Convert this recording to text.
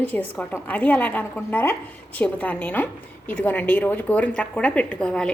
చేసుకోవటం. అది ఎలాగ అనుకుంటున్నారా? చెబుతాను నేను. ఇదిగోనండి, ఈరోజు గోరింటాకు కూడా పెట్టుకోవాలి.